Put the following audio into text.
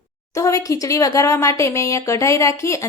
તો હવે ખીચડી વઘારવા માટે મેં અહીંયા કઢાઈ રાખી.